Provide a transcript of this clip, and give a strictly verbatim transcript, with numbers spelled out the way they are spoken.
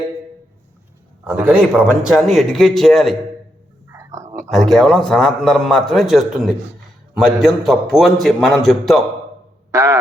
అందుకని ఈ ప్రపంచాన్ని ఎడ్యుకేట్ చేయాలి. అది కేవలం సనాతన ధర్మం మాత్రమే చేస్తుంది. మద్యం తప్పు అని చె- మనం చెప్తాం. ఆ.